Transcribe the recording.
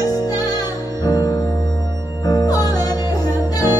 Olen yhä.